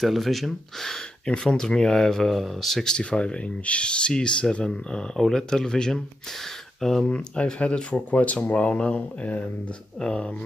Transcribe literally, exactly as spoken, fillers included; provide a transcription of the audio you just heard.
Television. In front of me I have a sixty-five inch C seven uh, OLED television. Um, I've had it for quite some while now, and um,